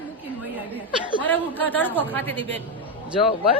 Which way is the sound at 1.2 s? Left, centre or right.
Centre.